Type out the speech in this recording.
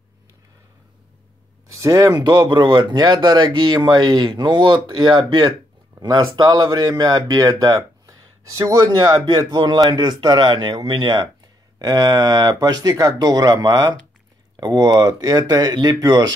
Всем доброго дня, дорогие мои. Ну вот и обед. Настало время обеда. Сегодня обед в онлайн-ресторане у меня почти как dograma. Вот, это лепешка.